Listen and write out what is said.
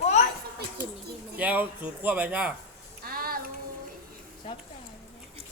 ไปกินนี่ แก้วสูตรคั่วใบชา อร่อย ซับ